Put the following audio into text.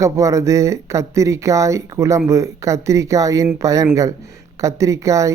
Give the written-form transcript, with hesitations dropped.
போகிறது கத்திரிக்காய் குழம்பு. கத்திரிக்காயின் பயன்கள். கத்திரிக்காய்.